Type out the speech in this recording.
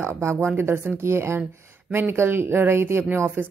भगवान के दर्शन किए एंड मैं निकल रही थी अपने ऑफिस।